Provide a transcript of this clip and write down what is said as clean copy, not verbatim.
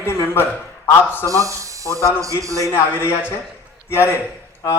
Member આપ સમક્ષ પોતાનું ગીત લઈને આવી રહ્યા છે ત્યારે.